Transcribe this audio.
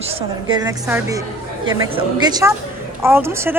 Sanırım geleneksel bir yemek. Bu geçen aldığımız şeyler.